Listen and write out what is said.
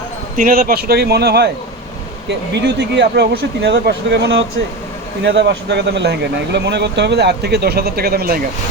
3500 টাকাই মনে হয় ভিডিওতে কি আপনার অবশ্যই 3500 টাকা মনে হচ্ছে? 3500 টাকা দামের লেহেঙ্গা না, এগুলো মনে করতে হবে যে 8 থেকে 10,000 টাকা দামের লেহেঙ্গা।